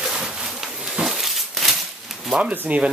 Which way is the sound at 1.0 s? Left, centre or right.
Centre.